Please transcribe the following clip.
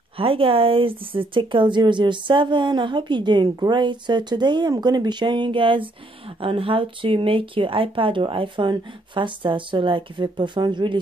Hi guys, this is Techgirl 007. I hope you're doing great. So today I'm going to be showing you guys on how to make your iPad or iPhone faster. So like if it performs really